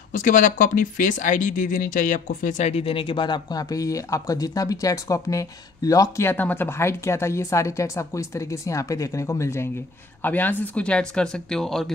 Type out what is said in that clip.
उसके बाद आपको अपनी फेस आईडी दे देनी चाहिए। आपको फेस आईडी देने के बाद आपको यहाँ पे ये आपका जितना भी चैट्स को आपने लॉक किया था, मतलब हाइड किया था, ये सारे चैट्स आपको इस तरीके से यहाँ पे देखने को मिल जाएंगे। आप यहाँ से इसको चैट्स कर सकते हो और।